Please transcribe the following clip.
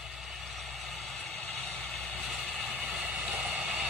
(no speech)